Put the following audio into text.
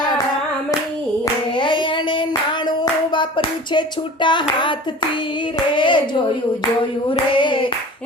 રામની રે. એણે નાણું વાપર્યું છે છૂટા હાથથી રે, જોયું જોયું રે.